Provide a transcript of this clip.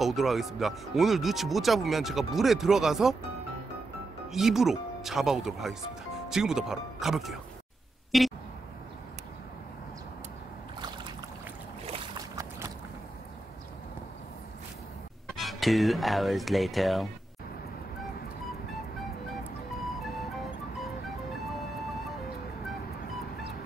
오도록 하겠습니다. 오늘 누치 못 잡으면 제가 물에 들어가서 입으로 잡아오도록 하겠습니다. 지금부터 바로 가볼게요. 2 hours later.